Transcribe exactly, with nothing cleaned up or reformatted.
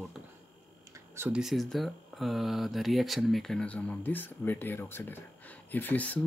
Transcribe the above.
O two. So this is the uh, the reaction mechanism of this wet air oxidation. If you see.